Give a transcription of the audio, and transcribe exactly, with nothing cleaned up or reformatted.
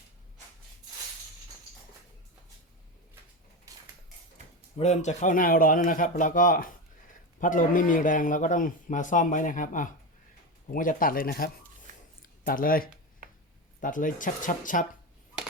เริ่มจะเข้าหน้าร้อนแล้วนะครับ แล้วก็ พัดลมไม่มีแรงเราก็ต้องมาซ่อมไว้นะครับอ่ะ ผมก็จะตัดเลยนะครับ ตัดเลย ตัดเลยชับชับชับ